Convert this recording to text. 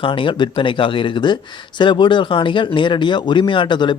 காணிகள் விற்பனைக்காக இருக்குது. சில வீடுகள் காணிகள் நேரடியாக உரிமையாட்ட.